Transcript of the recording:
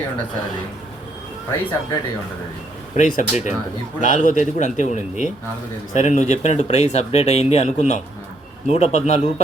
ఉండదు సార్, అది price update అయ్యి ఉంటుంది అది. ప్రైస్ అప్డేట్ అయింది. 4వ తేదీ కూడా అంతే ఉండింది. 4వ తేదీ. సరే, నువ్వు చెప్పినట్టు ప్రైస్ అప్డేట్ అయ్యింది అనుకుందాం. 114 రూపాయలు.